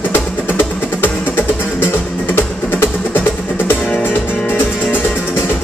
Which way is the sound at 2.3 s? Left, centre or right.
Left.